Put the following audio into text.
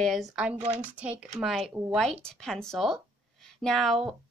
Is I'm going to take my white pencil. Now,